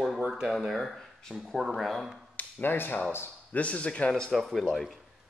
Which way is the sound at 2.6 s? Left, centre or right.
Left.